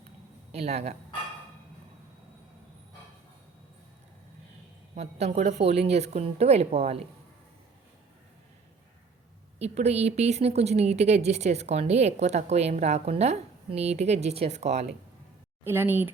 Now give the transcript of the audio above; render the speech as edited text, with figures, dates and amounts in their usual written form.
ఇలాగా మొత్తం కూడా ఫోల్డింగ్ చేసుకుంటూ వెళ్ళిపోవాలి. ఇప్పుడు ఈ పీస్ని కొంచెం నీట్గా అడ్జస్ట్ చేసుకోండి, ఎక్కువ తక్కువ ఏం రాకుండా నీట్గా అడ్జస్ట్ చేసుకోవాలి. ఇలా నీట్గా.